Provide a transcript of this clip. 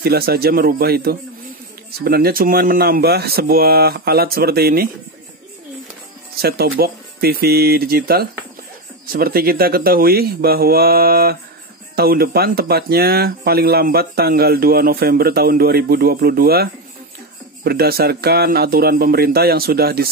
Istilah saja merubah itu. Sebenarnya cuma menambah sebuah alat seperti ini, set-top box TV digital. Seperti kita ketahui bahwa tahun depan, tepatnya paling lambat tanggal 2 November tahun 2022, berdasarkan aturan pemerintah yang sudah